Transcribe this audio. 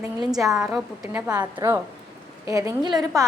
എന്തെങ്കിലും ജാറോ പുട്ടിന്റെ പാത്രമോ ഏതെങ്കിലും ഒരു